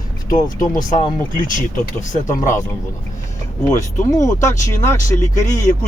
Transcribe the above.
В тому самому ключі, тобто все там разом воно. Ось, тому так чи інакше лікарі якусь.